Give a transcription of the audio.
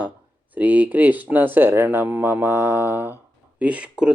శ్రీకృష్ణ శరణం మమ. విష్కృత.